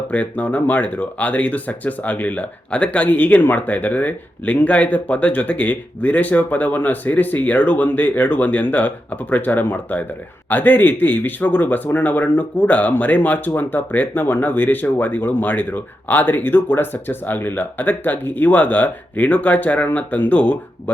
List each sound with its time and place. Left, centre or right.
0.1 s speech: centre